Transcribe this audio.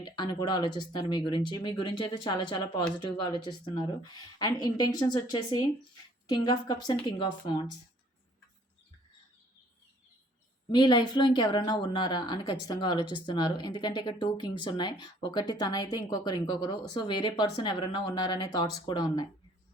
అని కూడా ఆలోచిస్తున్నారు మీ గురించి. మీ గురించి అయితే చాలా చాలా పాజిటివ్గా ఆలోచిస్తున్నారు. అండ్ ఇంటెన్షన్స్ వచ్చేసి King of Cups and King of Wands. మీ లైఫ్లో ఇంకెవరన్నా ఉన్నారా అని ఖచ్చితంగా ఆలోచిస్తున్నారు. ఎందుకంటే ఇక్కడ 2 కింగ్స్ ఉన్నాయి. ఒకటి తనైతే ఇంకొకరు ఇంకొకరు. సో, వేరే పర్సన్ ఎవరన్నా ఉన్నారనే థాట్స్ కూడా ఉన్నాయి.